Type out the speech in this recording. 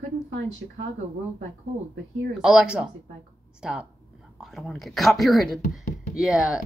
Couldn't find Chicago World by Cold, but here is Alexa, music by stop. I don't want to get copyrighted. Yeah.